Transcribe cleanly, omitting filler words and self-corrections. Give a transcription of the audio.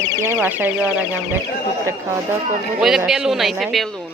কি। আর বাসায় যাওয়ার আগে আমরা একটু টুকটাক খাওয়া দাওয়া করবো। ওই যে বেলুন আইছে, বেলুন।